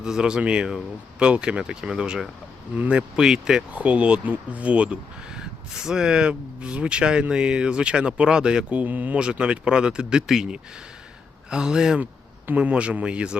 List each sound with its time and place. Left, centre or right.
0.0 s speech: centre
3.2 s speech: centre